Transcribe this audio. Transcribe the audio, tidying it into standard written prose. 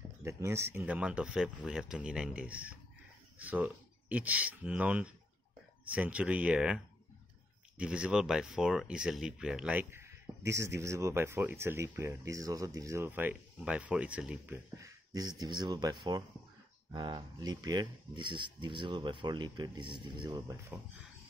That means in the month of Feb we have 29 days. So each non-century year divisible by 4 is a leap year. Like this is divisible by 4, it's a leap year. This is also divisible by 4, it's a leap year. This is divisible by 4, leap year. This is divisible by 4, leap year. This is divisible by 4.